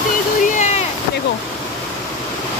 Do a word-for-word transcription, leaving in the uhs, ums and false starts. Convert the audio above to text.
तेज हो रही है देखो।